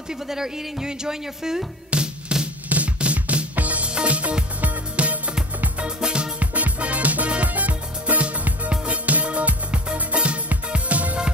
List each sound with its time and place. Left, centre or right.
0.3 s speech: centre
1.9 s music: right